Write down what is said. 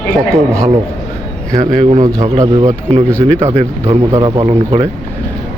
কত ভালো, এখানে কোনো ঝগড়া বিবাদ কোনো কিছু নেই, তাদের ধর্ম তারা পালন করে।